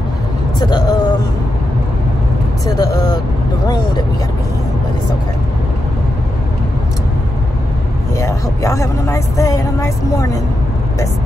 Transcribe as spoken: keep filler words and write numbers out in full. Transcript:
To the, um, to the, uh, the room that we gotta be in, but it's okay. Yeah, I hope y'all having a nice day and a nice morning. That's